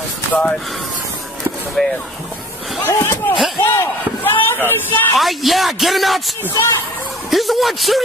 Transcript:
Yeah, get him out. He's the one shooting.